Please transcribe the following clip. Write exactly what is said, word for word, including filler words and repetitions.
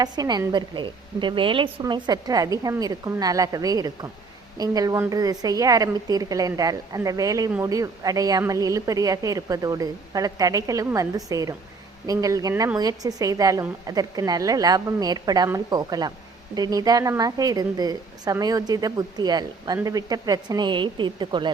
ராசி நண்பர்களே, இன்று வேலை சுமை சற்று அதிகம் இருக்கும் நாளாகவே இருக்கும். நீங்கள் ஒன்று செய்ய ஆரம்பித்தீர்கள் என்றால் அந்த வேலை முடிவடையாமல் இழுபறியாக இருப்பதோடு பல தடைகளும் வந்து சேரும். நீங்கள் என்ன முயற்சி செய்தாலும் அதற்கு நல்ல லாபம் ஏற்படாமல் போகலாம். இன்று நிதானமாக இருந்து சமயோஜித புத்தியால் வந்துவிட்ட பிரச்சனையை தீர்த்து கொள்ளலாம்.